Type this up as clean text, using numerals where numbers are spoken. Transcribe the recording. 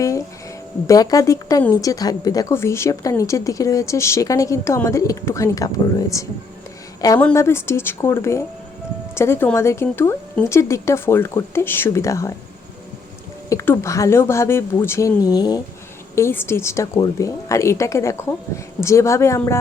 ব্যাকা দিকটা নিচে থাকবে। দেখো ভি শেপটা নিচের দিকে রয়েছে, সেখানে কিন্তু আমাদের একটুখানি কাপড় রয়েছে। এমনভাবে স্টিচ করবে যাতে তোমাদের কিন্তু নিচের দিকটা ফোল্ড করতে সুবিধা হয়। একটু ভালোভাবে বুঝে নিয়ে এই স্টিচটা করবে। আর এটাকে দেখো যেভাবে আমরা